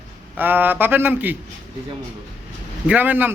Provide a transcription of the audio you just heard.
বাপের নাম কি? গ্রামের নাম?